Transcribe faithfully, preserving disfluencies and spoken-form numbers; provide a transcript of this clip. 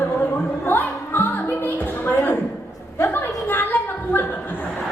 โอ๊ยพอพี่บิ๊ก ทำไมอ่ะ เดี๋ยวก็ไม่มีงานเล่นละกูอะ